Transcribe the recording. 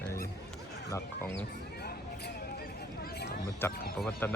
ใน หลักของ ธรรมจักรกัปปวัตตน